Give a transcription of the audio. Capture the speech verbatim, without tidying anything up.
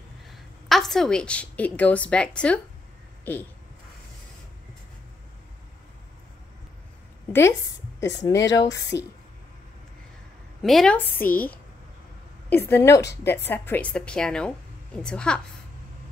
After which it goes back to A. This is middle C. Middle C is the note that separates the piano into half.